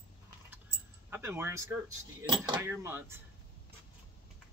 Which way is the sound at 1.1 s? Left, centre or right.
Centre.